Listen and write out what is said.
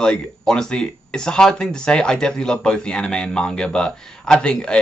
Like, honestly, it's a hard thing to say. I definitely love both the anime and manga, but I think